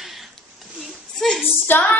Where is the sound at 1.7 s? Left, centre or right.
Left.